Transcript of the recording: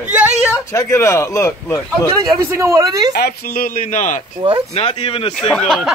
Yeah. Check it out. Look, look. I'm getting every single one of these? Absolutely not. What? Not even a single.